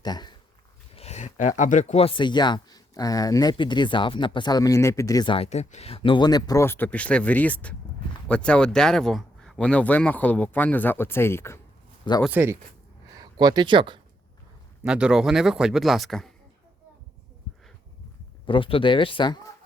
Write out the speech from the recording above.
Абрикоси я не підрізав, написали мені: не підрізайте. Ну вони просто пішли в ріст. Оце от дерево, воно вимахало буквально за оцей рік. За оцей рік. Котичок, на дорогу не виходь, будь ласка. Просто дивишся.